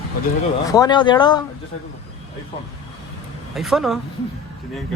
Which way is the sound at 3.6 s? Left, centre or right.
Centre.